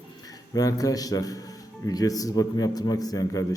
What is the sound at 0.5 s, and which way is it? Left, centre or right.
A man's voice, centre.